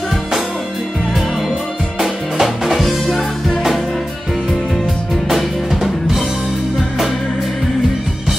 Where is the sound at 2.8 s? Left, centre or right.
Centre.